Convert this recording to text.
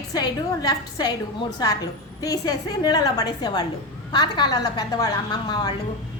Side left side 3 సార్లు తీసేసి నీళ్ళలో పడేసేవాళ్ళు. పాతకాలంలో పెద్దవాళ్ళు, అమ్మమ్మ వాళ్ళు.